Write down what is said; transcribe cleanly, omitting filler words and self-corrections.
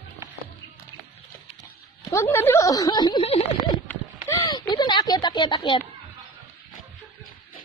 Wag na doon. Dito na, akyat, akyat, akyat.